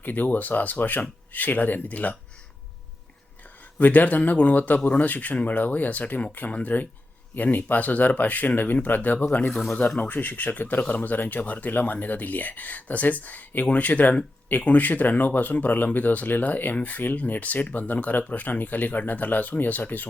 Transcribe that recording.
देऊ, असं आश्वासन शेलार यांनी दिलं. विद्यार्थ्यांना गुणवत्तापूर्ण शिक्षण मिळावं यासाठी मुख्यमंत्री यांनी 5500 नवीन प्राध्यापक आणि 2900 शिक्षकेतर कर्मचाऱ्यांच्या भरतीला मान्यता दिली आहे. तसेच 1993पासून प्रलंबित असलेला MPhil, NET-SET बंधनकारक प्रश्न निकाली काढण्यात आला असून यासाठी.